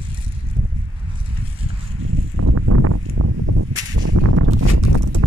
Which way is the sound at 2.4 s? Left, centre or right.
Right.